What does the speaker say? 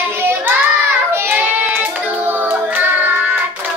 Happy birthday to.